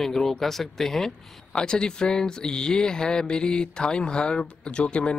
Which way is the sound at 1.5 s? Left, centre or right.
Left.